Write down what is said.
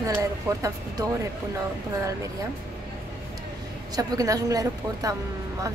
Până la aeroport, am făcut 2 ore până în Almeria. Și apoi când ajung la aeroport am